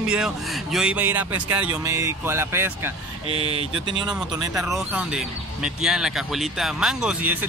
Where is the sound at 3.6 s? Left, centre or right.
Right.